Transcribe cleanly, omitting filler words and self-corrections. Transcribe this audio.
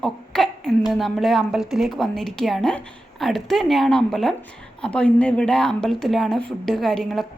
ഒക്കെ ഇന്ന് നമ്മൾ അമ്പലത്തിലേക്ക് വന്നിരിക്കുകയാണ്. അടുത്ത് തന്നെയാണ് അമ്പലം. അപ്പോൾ ഇന്ന് ഇവിടെ അമ്പലത്തിലാണ് ഫുഡ് കാര്യങ്ങളൊക്കെ.